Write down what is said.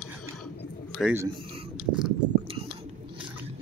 Crazy.